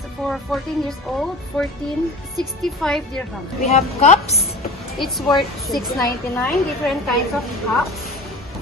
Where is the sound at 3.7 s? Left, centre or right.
Left.